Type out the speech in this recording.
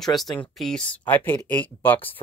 Interesting piece. I paid $8 for